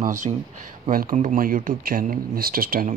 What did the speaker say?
Nazreen, welcome to my YouTube channel Mr. Steno.